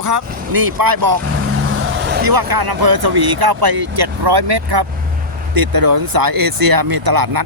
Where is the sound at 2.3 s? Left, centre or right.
Right.